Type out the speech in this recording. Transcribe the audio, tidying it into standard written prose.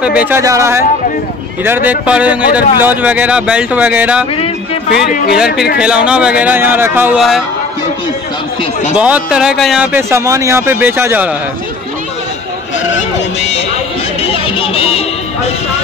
पे बेचा जा रहा है। इधर देख पा रहे होंगे, इधर ब्लाउज वगैरह, बेल्ट वगैरह, फिर इधर फिर खिलौना वगैरह यहाँ रखा हुआ है। बहुत तरह का यहाँ पे सामान यहाँ पे बेचा जा रहा है।